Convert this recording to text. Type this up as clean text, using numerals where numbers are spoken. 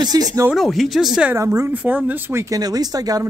No, he just said I'm rooting for him this weekend. At least I got him.